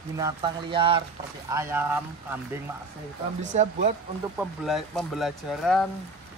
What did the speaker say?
Binatang liar seperti ayam, kambing, maksih. Yang bisa buat untuk pembelajaran.